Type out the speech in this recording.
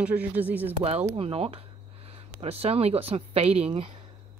Temperature disease as well or not, but I certainly got some fading.